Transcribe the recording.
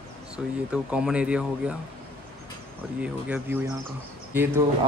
सो ये तो common area हो गया और ये हो गया व्यू यहाँ का। ये तो।